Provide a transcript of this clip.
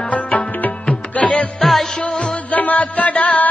کله ستا شو زما کډه.